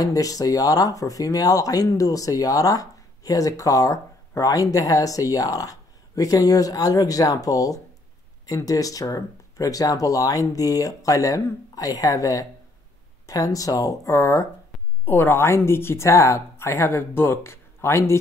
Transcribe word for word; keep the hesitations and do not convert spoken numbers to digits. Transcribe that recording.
عندش سيارة for female، عنده سيارة، he has a car, or عندها سيارة. We can use other example in this term. For example, عندي قلم، I have a pencil, or or عندي كتاب، I have a book. عندي.